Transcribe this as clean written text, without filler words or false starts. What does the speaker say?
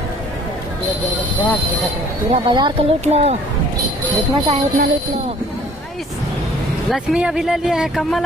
पूरा बाजार को लूट लो, जितना चाहे उतना लूट लो। लक्ष्मी अभी ले लिए है कम्बल।